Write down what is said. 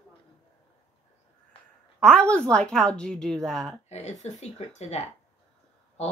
I was like, how'd you do that? It's a secret to that.